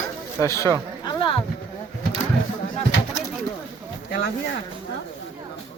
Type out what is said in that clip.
400। Tilapia.